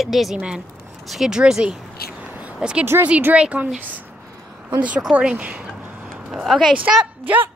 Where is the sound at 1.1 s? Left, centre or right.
Centre.